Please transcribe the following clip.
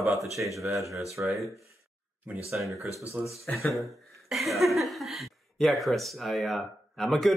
About the change of address, right? When you send in your Christmas list? Yeah, Chris, I'm a good